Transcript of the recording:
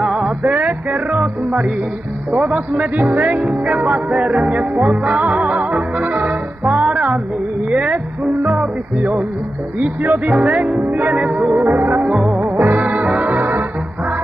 De que Rosmarie, todos me dicen que va a ser mi esposa. Para mí es una notición y si lo dicen tiene su razón.